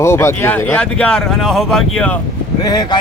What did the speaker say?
અહોભાગ્ય છે, યાદગાર અને અહોભાગ્ય રહે.